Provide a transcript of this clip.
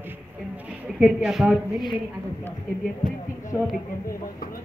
It can be about many, many other things. It can be a printing shop, it can be.